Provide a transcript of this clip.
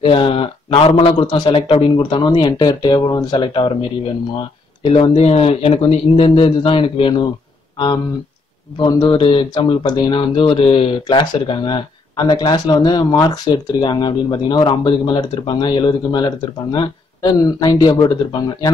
நார்மலாக கொடுத்தோம் செலக்ட் அப்படின்னு கொடுத்தாலும் வந்து என்டையர் டேபிளும் வந்து செலக்ட் ஆகிற மாரி வேணுமா, இல்லை வந்து எனக்கு வந்து இந்த இந்த இதுதான் எனக்கு வேணும். இப்போ வந்து ஒரு எக்ஸாம்பிள் பார்த்தீங்கன்னா வந்து ஒரு கிளாஸ் இருக்காங்க, அந்த கிளாஸில் வந்து மார்க்ஸ் எடுத்திருக்காங்க அப்படின்னு பார்த்தீங்கன்னா ஒரு 50க்கு மேலே எடுத்திருப்பாங்க, 70க்கு மேலே எடுத்திருப்பாங்க, 90 அபோவ் எடுத்திருப்பாங்க.